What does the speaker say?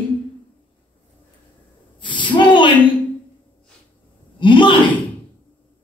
Flowing money.